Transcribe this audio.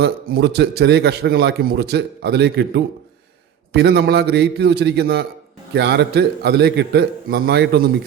മുറിച്ച് ചെറിയ കഷ്ണങ്ങളാക്കി മുറിച്ച് അതിലേക്കിട്ടു. പിന്നെ നമ്മൾ ആ ഗ്രേറ്റ് ചെയ്ത് വെച്ചിരിക്കുന്ന ക്യാരറ്റ് അതിലേക്കിട്ട് നന്നായിട്ടൊന്ന് മിക്സ്.